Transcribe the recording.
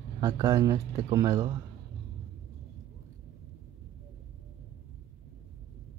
Acá en este comedor.